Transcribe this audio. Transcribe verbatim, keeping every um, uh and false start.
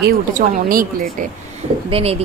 উঠেছে অনেক লেটে। দেন এদিকে।